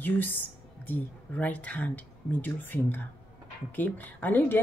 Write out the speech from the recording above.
Use the right hand middle finger. Okay, and if the